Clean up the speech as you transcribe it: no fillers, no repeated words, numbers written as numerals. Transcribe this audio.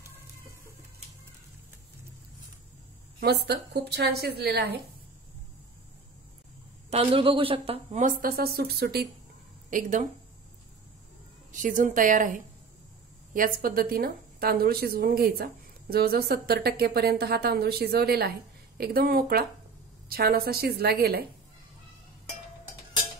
मस्त खूप छान शिजलेला आहे. तांदूळ बघू शकता, मस्त असा सुटसुटीत एकदम शिजून तयार आहे. याच पद्धतीनं तांदूळ शिजवून घ्यायचा. जवळजवळ 70% पर्यंत हा तांदूळ शिजवलेला आहे. एकदम मोकळा छान असा शिजला गेलाय.